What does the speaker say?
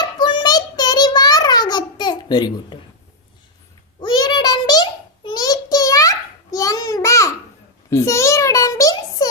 புன்மை தெரிவார் அகத்து. Very good. உயிருடம்பின் Neekkiyar என்ப. செய்யுடம்பின்.